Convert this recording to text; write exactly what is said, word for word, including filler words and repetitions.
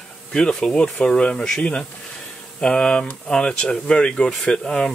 Beautiful wood for uh, machining, um, and it's a very good fit. Um,